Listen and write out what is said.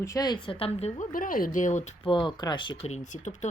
Получається, там, де вибираю, де от покраще корінці. Тобто.